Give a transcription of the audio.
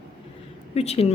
3 ilmek.